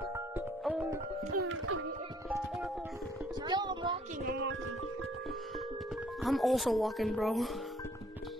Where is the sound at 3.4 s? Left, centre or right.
Centre.